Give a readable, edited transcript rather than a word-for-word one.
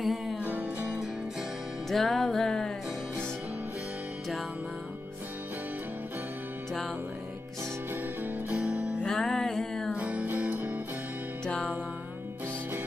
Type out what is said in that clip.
Am doll eyes, doll mouth, doll legs. I am doll arms.